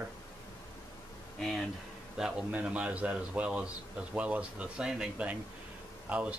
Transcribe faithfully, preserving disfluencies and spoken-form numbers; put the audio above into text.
And that will minimize that as well as as well as the sanding thing. I was